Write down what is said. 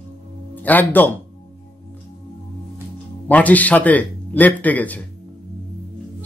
একদম মাটির সাথে লেপটে গেছে।